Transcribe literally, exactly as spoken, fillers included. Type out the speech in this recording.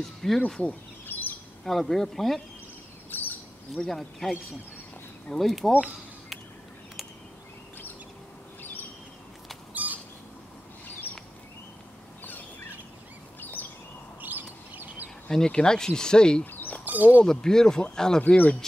This beautiful aloe vera plant, and we're going to take some a leaf off. And you can actually see all the beautiful aloe vera.